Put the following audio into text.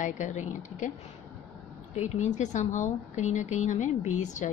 कर रही हैं, ठीक है। तो it means कि समहाउ कहीं ना कहीं हमें बीज चाहिए।